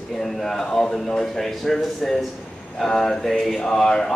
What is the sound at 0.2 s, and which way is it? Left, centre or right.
A man's voice, centre.